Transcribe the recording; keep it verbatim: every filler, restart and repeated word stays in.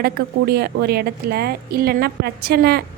நடக்கக்கூடிய ஒரு இடத்துல இல்லைன்னா பிரச்சனை.